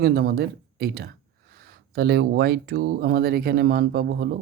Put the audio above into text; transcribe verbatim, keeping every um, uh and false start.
কিন্তু আমাদের এইটা। তাহলে ওয়াই টু আমাদের এখানে মান পাবো হলো।